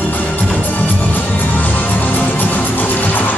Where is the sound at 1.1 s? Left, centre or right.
Left.